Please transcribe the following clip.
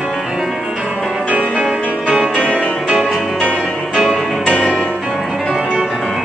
(no speech)